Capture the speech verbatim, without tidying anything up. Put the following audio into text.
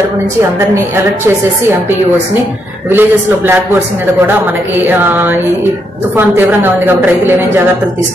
తరపు నుంచి అందరినీ అలర్ట్ చేసేసి ఎంపీఈఓస్ ని విలేజెస్ లో బ్లాక్ బోర్డ్స్ మీద కూడా మనకి ఆ, ఈ- ఈ తుఫాన్ తీవ్రంగా ఉంది కాబట్టి రైతులు ఏమేం జాగ్రత్తలు తీసుకోవాలి.